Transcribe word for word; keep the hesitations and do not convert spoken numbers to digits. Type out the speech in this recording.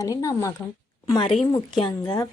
అని నమ్మకం. మరీ ముఖ్యంగా.